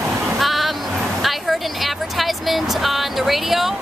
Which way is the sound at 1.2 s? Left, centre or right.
Centre.